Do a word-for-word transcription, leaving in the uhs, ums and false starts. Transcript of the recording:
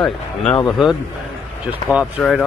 Right, now the hood just pops right off.